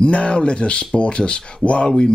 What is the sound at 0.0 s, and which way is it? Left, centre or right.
Speech, left.